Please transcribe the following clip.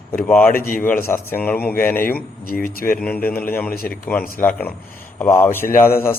ഒരുപാട് ജീവികൾ സസ്യങ്ങൾ മുഖേനയും ജീവിച്ചു വരുന്നുണ്ട് എന്നുള്ളത് നമ്മൾ ശരിക്കും മനസ്സിലാക്കണം. അപ്പോൾ ആവശ്യമില്ലാതെ.